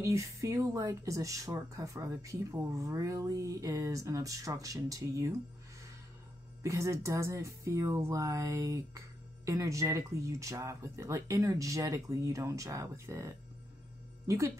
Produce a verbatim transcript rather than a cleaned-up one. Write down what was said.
You feel like is a shortcut for other people really is an obstruction to you, because it doesn't feel like energetically you jive with it. Like energetically you don't jive with it. You could